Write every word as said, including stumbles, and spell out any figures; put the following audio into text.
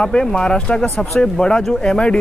पे महाराष्ट्र का सबसे बड़ा जो एम I D.